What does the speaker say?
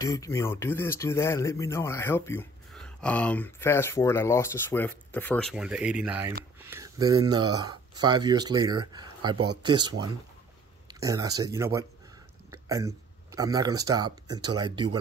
Do this, do that, and let me know, and I help you. Fast forward, I lost the Swift, the first one, the 89. Then 5 years later, I bought this one, and I said, you know what? And I'm not going to stop until I do what